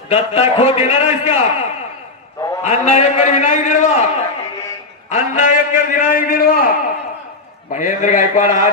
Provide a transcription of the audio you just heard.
दत्ता खोत येणार आहेस का? अण्णा एकर विनायक निडवा, अण्णा एकर विनायक निडवा. महेंद्र गायकवाड आज.